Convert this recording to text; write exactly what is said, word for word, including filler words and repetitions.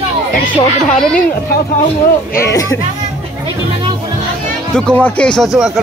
Ek so ka tha ning thao thao ngo. Tu kuma ke so chu.